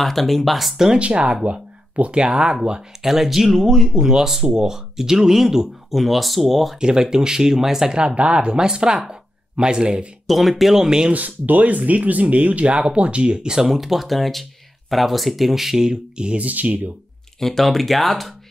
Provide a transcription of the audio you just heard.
Também bastante água, porque a água ela dilui o nosso suor. E diluindo o nosso suor, ele vai ter um cheiro mais agradável, mais fraco, mais leve. Tome pelo menos 2,5 litros de água por dia. Isso é muito importante para você ter um cheiro irresistível. Então, obrigado.